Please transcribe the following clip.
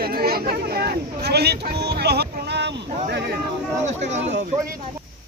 শহীদ কুল প্রণাম। শহীদ।